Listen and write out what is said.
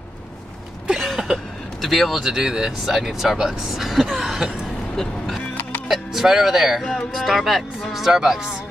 To be able to do this, I need Starbucks. It's right over there. Starbucks. Starbucks.